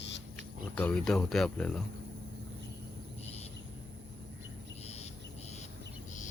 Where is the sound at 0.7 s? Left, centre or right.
Centre.